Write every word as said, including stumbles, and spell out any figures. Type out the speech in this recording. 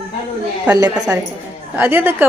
ಪಲ್ಯಕ್ಕೆ ಸಾರಿ. ಅದೇದಕ್ಕೆ.